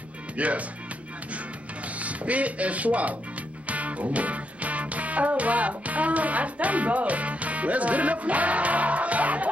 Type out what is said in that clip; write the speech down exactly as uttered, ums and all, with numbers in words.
Yes. Spit and swallow. Oh. Oh, wow. Um, I've done both. Well, that's good enough for me.